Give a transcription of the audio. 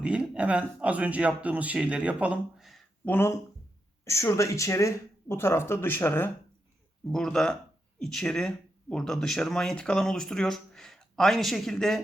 Değil. Hemen az önce yaptığımız şeyleri yapalım. Bunun şurada içeri, bu tarafta dışarı. Burada içeri, burada dışarı manyetik alan oluşturuyor. Aynı şekilde.